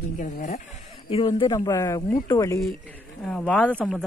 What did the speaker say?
அப்படிங்கிறது வேறு. இது வந்து நம்ம மூட்டு வலி, வாத சம்பந்தம்.